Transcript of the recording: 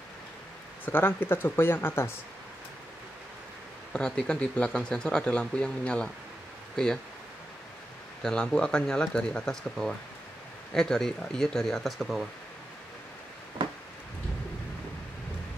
Sekarang kita coba yang atas. Perhatikan di belakang sensor ada lampu yang menyala. Oke ya. Dan lampu akan nyala dari atas ke bawah. Dari atas ke bawah.